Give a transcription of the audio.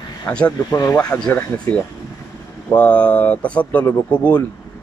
عن جد بيكون الواحد جرحني فيها. وتفضلوا بقبول.